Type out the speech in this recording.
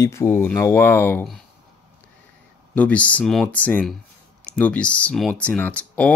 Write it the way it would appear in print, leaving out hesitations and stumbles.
People, na wow. No be small thing. No be small thing at all.